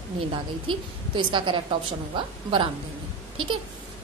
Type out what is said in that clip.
नींद आ गई थी। तो इसका करेक्ट ऑप्शन होगा बरामदे में, ठीक है।